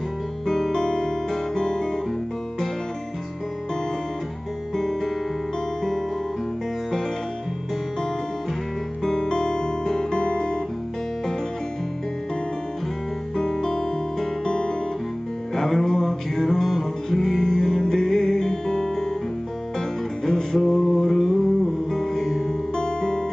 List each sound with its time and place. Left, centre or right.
0.5 s music: centre
0.8 s guitar: centre
4.7 s music: centre
9.2 s guitar: centre
13.4 s music: centre
14.4 s guitar: centre
15.5 s music: centre
16.4 s music: centre
20.2 s music: centre
22.8 s music: left